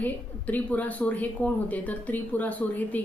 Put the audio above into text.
हे त्रिपुरासूर हे कोण होते? तर त्रिपुरासूर हे